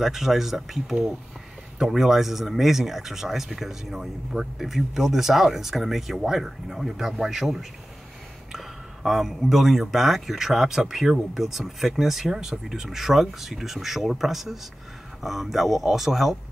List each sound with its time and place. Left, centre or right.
0.0 s a man's voice: centre